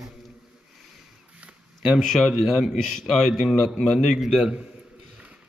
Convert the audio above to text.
Hem şarj hem aydınlatma, ne güzel.